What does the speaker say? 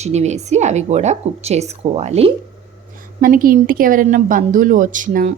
వేసి అవి కూడా కుక్ చేసుకోవాలి. మనకి ఇంటికి ఎవరైనా బంధువులు వచ్చినా.